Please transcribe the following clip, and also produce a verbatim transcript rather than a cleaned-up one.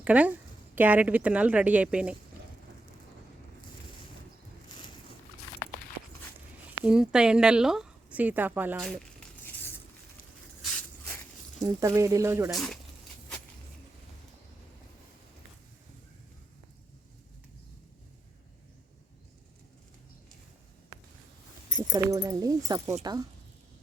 ఇక్కడ క్యారెట్ విత్తనాలు రెడీ అయిపోయినాయి. ఇంత ఎండల్లో సీతాఫలాలు ఇంత వేడిలో చూడండి. ఇక్కడ చూడండి సపోటా.